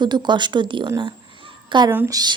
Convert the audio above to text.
শুধু কষ্ট দিও না, কারণ।